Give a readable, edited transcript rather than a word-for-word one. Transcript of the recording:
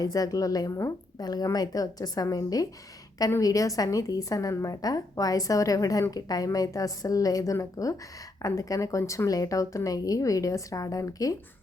వైజాగ్లో లేము, బెలగాం అయితే వచ్చేసామండి. కానీ వీడియోస్ అన్నీ తీసాను అనమాట. వాయిస్ ఓవర్ ఇవ్వడానికి టైం అయితే అస్సలు లేదు నాకు, అందుకనే కొంచెం లేట్ అవుతున్నాయి వీడియోస్ రావడానికి.